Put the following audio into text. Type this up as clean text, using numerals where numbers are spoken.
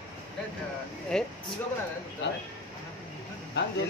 हे.